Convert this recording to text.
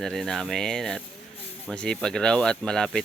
Na rin namin at masipag raw at malapit.